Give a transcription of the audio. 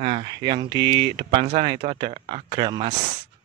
Nah, yang di depan sana itu ada Agramas.